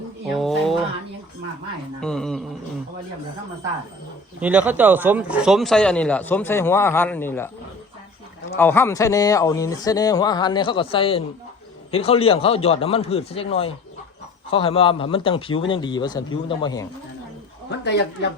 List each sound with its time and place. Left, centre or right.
0.3 s a sound: centre
2.0 s speech: centre
4.4 s a man's voice: centre
17.7 s a woman's voice: left